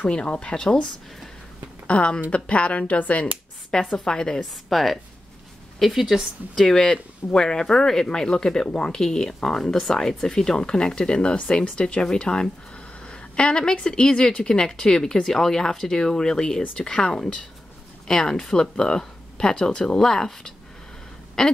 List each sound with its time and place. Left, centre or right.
0.0 s speech: left
1.9 s speech: left
4.0 s a woman's voice: centre
6.6 s speech: centre